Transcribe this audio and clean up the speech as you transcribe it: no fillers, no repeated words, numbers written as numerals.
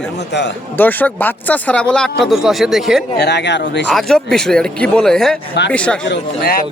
দর্শক, বাচ্চা ছাড়া বলে 8টা দুধ আসে, দেখেন। এর আগে আরো বেশি। আজব বিষয়, এটা কি বলে? হ্যাঁ, বিশ্বাস।